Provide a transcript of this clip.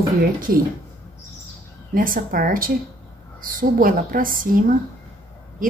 Vou vir aqui nessa parte, subo ela pra cima e